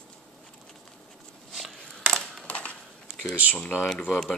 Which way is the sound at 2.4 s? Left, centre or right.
Left.